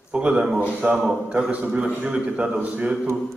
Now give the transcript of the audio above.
Pogledajmo samo kakve su bile prilike tada u svijetu.